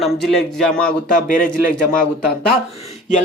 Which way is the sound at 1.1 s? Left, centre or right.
Left.